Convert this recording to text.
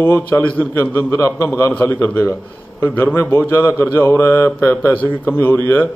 वो 40 दिन के अंदर अंदर आपका मकान खाली कर देगा। अगर घर में बहुत ज़्यादा कर्जा हो रहा है, पैसे की कमी हो रही है।